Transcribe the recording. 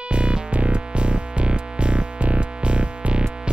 (no speech)